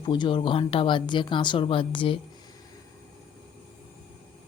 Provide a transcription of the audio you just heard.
পুজোর ঘন্টা বাজছে, কাঁসর বাজছে।